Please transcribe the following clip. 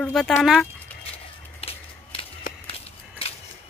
बताना।